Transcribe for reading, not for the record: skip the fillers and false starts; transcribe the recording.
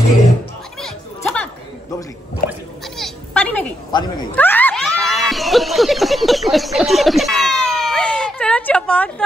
छपाक। दो मछली। पानी में गई। पानी में गई। चलो छपाक।